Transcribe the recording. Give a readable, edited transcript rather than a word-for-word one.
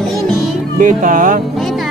Ini. Beta. Beta.